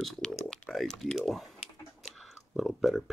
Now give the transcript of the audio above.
Is a little ideal, a little better.